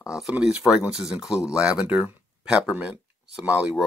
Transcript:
Some of these fragrances include lavender, peppermint, Somali